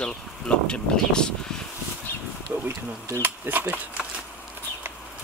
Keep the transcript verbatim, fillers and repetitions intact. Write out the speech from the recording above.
Locked in place. But we can undo this bit.